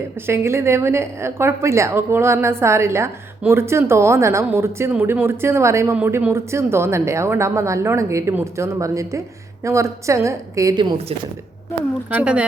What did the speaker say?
പക്ഷേ എങ്കിൽ ദേവുവിന് കുഴപ്പമില്ല. ഓക്കോള് പറഞ്ഞാൽ സാരില്ല, മുറിച്ചും തോന്നണം. മുറിച്ച് മുടി മുറിച്ചെന്ന് പറയുമ്പോൾ മുടി മുറിച്ചെന്ന് തോന്നണ്ടേ. അതുകൊണ്ട് അമ്മ നല്ലോണം കയറ്റി മുറിച്ചോന്ന് പറഞ്ഞിട്ട് ഞാൻ കുറച്ചങ്ങ് കയറ്റി മുറിച്ചിട്ടുണ്ട്. കണ്ട.